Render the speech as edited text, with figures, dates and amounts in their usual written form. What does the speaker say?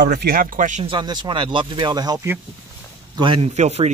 If you have questions on this one, I'd love to be able to help you. Go ahead and feel free to